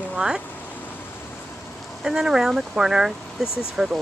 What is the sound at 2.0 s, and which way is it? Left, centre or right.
Speech, centre.